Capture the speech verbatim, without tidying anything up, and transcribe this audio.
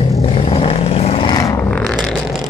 (no speech)